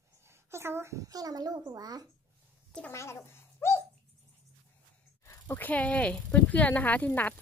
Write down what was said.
ให้เรามาลูบหัว กินดอกไม้เหรอลูก โอเค เพื่อนๆนะคะที่นัด